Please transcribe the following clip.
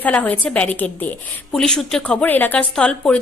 ফেলা হয়েছে ব্যারিকেড দিয়ে। পুলিশ সূত্রে খবর, এলাকার স্থল।